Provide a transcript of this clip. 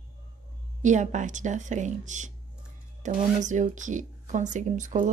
E a parte da frente. Então, vamos ver o que conseguimos colocar.